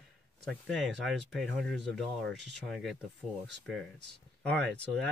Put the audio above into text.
It's like, thanks, I just paid hundreds of dollars just trying to get the full experience. Alright, so that